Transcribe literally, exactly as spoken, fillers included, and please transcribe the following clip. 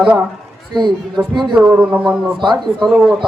ಶ್ರೀ ಲಕ್ಷ್ಮೀದೇವರು ನಮ್ಮನ್ನು ಸಾಕಿ ಸಲಹುವ.